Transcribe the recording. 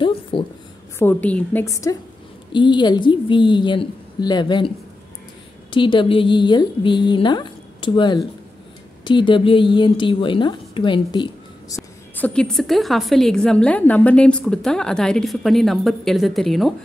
4, 14. Next ELEVEN 11, TWELVEனா 12, TWENTYனா 20. So கிட்ஸுக்கு half yearly எக்ஸாமில் number names கொடுத்தா அதை ஐடென்டிஃபை பண்ணி நம்பர் எழுத தெரியணும்.